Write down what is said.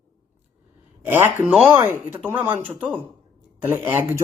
এক নয়, এটা তোমরা মানছো তো? তাহলে এক।